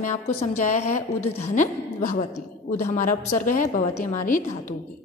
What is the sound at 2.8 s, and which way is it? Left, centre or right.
Mantra, left.